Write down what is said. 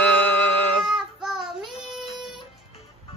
For me.